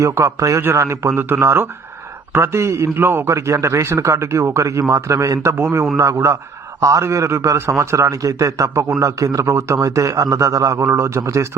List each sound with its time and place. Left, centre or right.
0.0 s a man's voice: right
5.5 s a man's voice: right
6.0 s a man's voice: right